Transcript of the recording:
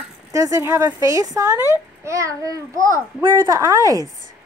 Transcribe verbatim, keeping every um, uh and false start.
Does it have a face on it? Yeah, book. Where are the eyes?